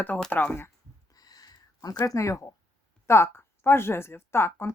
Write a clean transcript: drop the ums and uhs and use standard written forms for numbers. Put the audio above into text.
Травня. Конкретно його. Так, паж жезлів. Так,